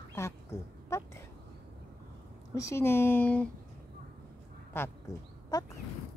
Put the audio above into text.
パクパク。美味しいね。パクパク。